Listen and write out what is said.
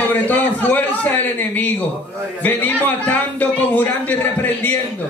Sobre toda fuerza del enemigo. Venimos atando, conjurando y reprendiendo.